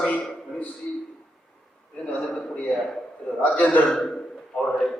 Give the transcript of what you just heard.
Ministry இருந்து வந்திருக்கக்கூடிய திரு ராஜேந்திரன் அவர்களை.